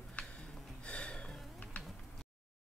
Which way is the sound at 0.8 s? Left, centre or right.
Centre.